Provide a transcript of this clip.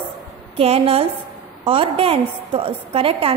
Canals or dams. तो correct.